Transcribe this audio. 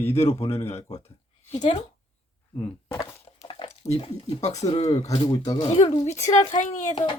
이대로 보내는 게 나을 것 같아. 이대로? 응. 이 박스를 가지고 있다가 이거 루비트라 타이니에서.